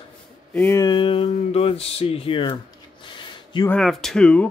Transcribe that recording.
And let's see here. You have two.